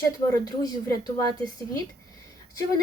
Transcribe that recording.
Четверо друзів врятувати світ? Чи вони